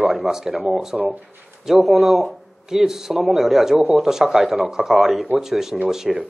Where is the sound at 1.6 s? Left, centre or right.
Centre.